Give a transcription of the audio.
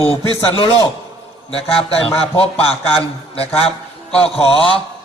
พิษณุโลกนะครับ ได้มาพบปะกันนะครับ ก็ขอ